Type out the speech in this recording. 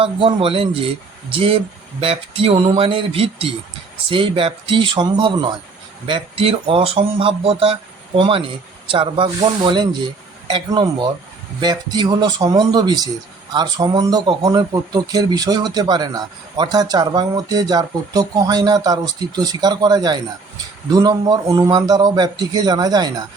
চার্বাকগণ বলেন যে, যে ব্যাপ্তি অনুমানের ভিত্তি, সেই ব্যাপ্তি সম্ভব নয়। ব্যাপ্তির অসম্ভাব্যতা প্রমাণে চার্বাকগণ বলেন যে, ১ নম্বর, ব্যাপ্তি হলো সম্বন্ধ বিশেষ, আর সম্বন্ধ কখনোই প্রত্যক্ষের বিষয় হতে পারে না। অর্থাৎ চার্বাক মতে যার প্রত্যক্ষ হয় না তার অস্তিত্ব স্বীকার করা যায় না। ২ নম্বর, অনুমান দ্বারাও ব্যাপ্তিকে জানা যায় না।